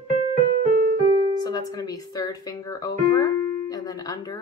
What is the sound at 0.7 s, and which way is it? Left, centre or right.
Keyboard, right.